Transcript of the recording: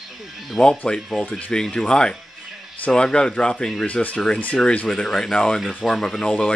wall plate voltage being too high. So I've got a dropping resistor in series with it right now in the form of an old